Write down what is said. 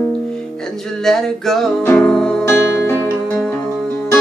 And you let it go.